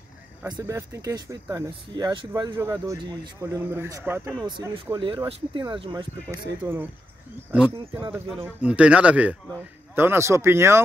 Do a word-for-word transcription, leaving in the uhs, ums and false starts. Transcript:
A C B F tem que respeitar, né? Se acho que vai do jogador de escolher o número vinte e quatro ou não. Se não escolher, eu acho que não tem nada de mais preconceito ou não. Acho não, que não tem nada a ver, não. Não tem nada a ver? Não. Então, na sua opinião,